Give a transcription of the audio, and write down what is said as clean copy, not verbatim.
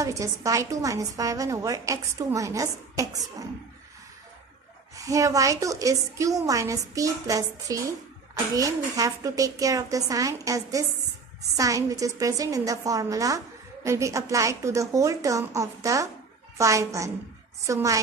which is y2 minus y1 over x2 minus x1. Here y2 is q minus p plus 3. Again, we have to take care of the sign, as this sign which is present in the formula will be applied to the whole term of the y1. So